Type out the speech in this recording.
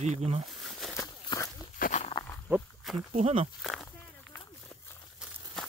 Perigo, não. Opa, não empurra não.